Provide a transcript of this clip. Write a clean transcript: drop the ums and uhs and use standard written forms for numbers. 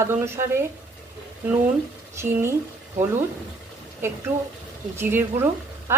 স্বাদ অনুসারে নুন, চিনি, হলুদ, একটু জিরের গুঁড়ো আর।